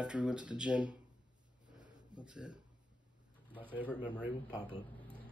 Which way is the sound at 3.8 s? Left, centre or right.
Centre.